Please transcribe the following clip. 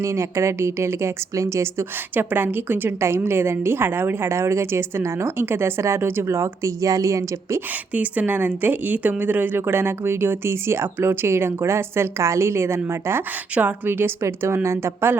నేను ఎక్కడ డీటెయిల్గా ఎక్స్ప్లెయిన్ చేస్తూ చెప్పడానికి కొంచెం టైం లేదండి, హడావిడి హడావిడిగా చేస్తున్నాను. ఇంకా దసరా రోజు వ్లాగ్ తీయాలి అని చెప్పి తీస్తున్నాను అంతే. ఈ 9 రోజులు కూడా నాకు వీడియో తీసి అప్లోడ్ చేయడం కూడా అస్సలు ఖాళీ లేదనమాట. షార్ట్ వీడియోస్ పెడుతూ ఉన్నాను తప్ప.